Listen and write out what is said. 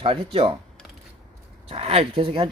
잘 했죠? 잘 계속.